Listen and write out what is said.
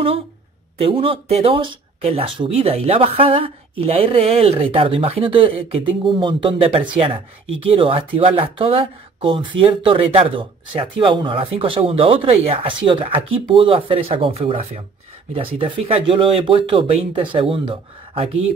T1, T2, que es la subida y la bajada, y la R es el retardo. Imagínate que tengo un montón de persianas y quiero activarlas todas con cierto retardo. Se activa uno, a las 5 segundos otra y así otra. Aquí puedo hacer esa configuración. Mira, si te fijas, yo lo he puesto 20 segundos. Aquí.